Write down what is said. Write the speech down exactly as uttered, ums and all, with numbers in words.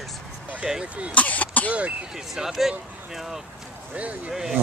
Okay. Good. Okay, stop it. Now. There you go.